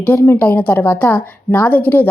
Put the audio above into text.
Retirement అయిన తర్వాత నా దగ్గరే.